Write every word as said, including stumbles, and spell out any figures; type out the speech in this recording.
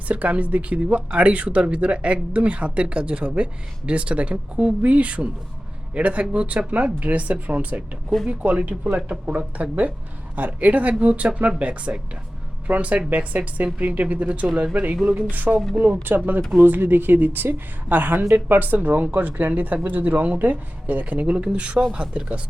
কামিজ দেখিয়ে দিব, আড়াই সুতার ভিতরে একদমই হাতের কাজের হবে। ড্রেসটা দেখেন খুবই সুন্দর। এটা থাকবে হচ্ছে আপনার ড্রেসের ফ্রন্ট সাইডটা, খুবই কোয়ালিটিফুল একটা প্রোডাক্ট থাকবে। আর এটা থাকবে হচ্ছে আপনার ব্যাক সাইডটা, front side back side same প্রিন্টের ভিতরে চলে আসবে। আর এগুলো কিন্তু সবগুলো হচ্ছে আপনাদের ক্লোজলি দেখিয়ে দিচ্ছি। আর হান্ড্রেড পার্সেন্ট রং কস গ্যারান্টি থাকবে, যদি রং উঠে। এ দেখেন এগুলো কিন্তু সব হাতের কাজ।